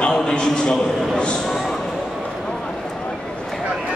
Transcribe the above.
Our nation's colors.